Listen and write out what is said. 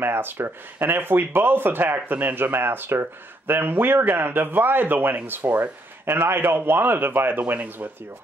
Master. And if we both attack the Ninja Master, then we're going to divide the winnings for it. And I don't want to divide the winnings with you.